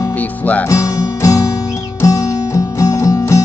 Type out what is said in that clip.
B flat.